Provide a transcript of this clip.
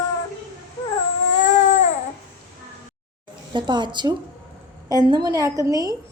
പാച്ചു എന്ന് മോനെ ആക്കുന്നീ?